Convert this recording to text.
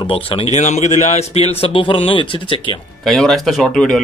Box ആണ്. ഇനി നമുക്കിതിൽ ആ SPL sub woofer ഒന്ന് വെച്ചിട്ട് ചെക്ക് ചെയ്യാം. കഴിഞ്ഞ പ്രാവശ്യത്തെ ഷോർട്ട് വീഡിയോ.